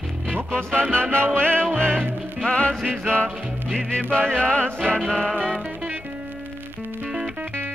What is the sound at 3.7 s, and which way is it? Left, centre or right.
Music, left.